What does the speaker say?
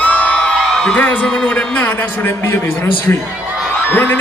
The girls don't know them now, that's for them babies on the street. Running.